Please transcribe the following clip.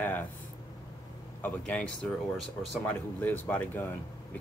Of a gangster or somebody who lives by the gun.